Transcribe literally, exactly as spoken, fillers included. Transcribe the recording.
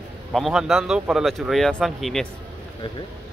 Vamos andando para la churrería San Ginés.